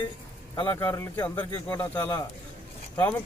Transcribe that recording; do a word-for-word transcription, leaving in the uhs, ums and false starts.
కళాకారులకి అందరికీ కూడా చాలా ప్రాముఖ్యత.